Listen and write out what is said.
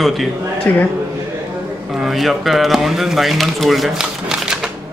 होती है। ठीक है। ये आपका around 9 months old है।